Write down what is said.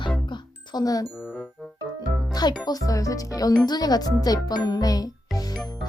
그러니까 저는 다 이뻤어요. 솔직히 연준이가 진짜 이뻤는데.